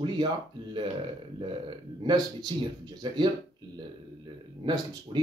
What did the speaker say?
الناس اللي تسير في الجزائر، الناس المسؤولين.